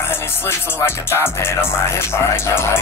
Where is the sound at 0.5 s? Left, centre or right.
Left.